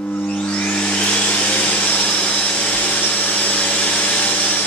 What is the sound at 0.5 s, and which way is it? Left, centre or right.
Vacuum cleaner, left.